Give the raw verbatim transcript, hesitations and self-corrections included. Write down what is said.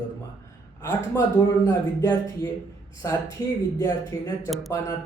આઠમા ધોરણના વિદ્યાર્થીએ સાથી વિદ્યાર્થીને ચપ્પાના.